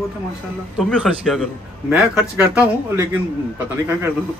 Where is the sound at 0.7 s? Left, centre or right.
Centre.